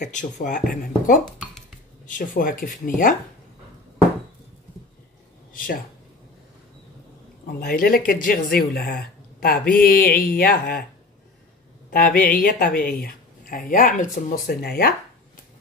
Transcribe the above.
كتشوفوها امامكم، شوفوها كيف نيه. شا والله الا كتجي غزيوله، ها طبيعية، ها طبيعية طبيعية. ها هي عملت النص هنايا.